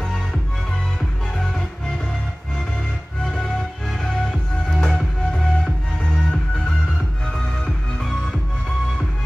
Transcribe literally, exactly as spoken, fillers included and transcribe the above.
(no speech)